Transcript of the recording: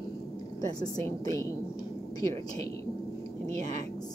That's the same thing Peter came and he asked.